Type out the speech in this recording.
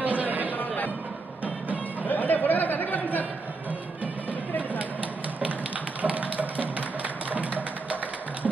అంటే.